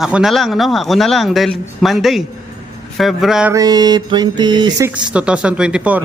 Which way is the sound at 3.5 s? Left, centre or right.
Centre.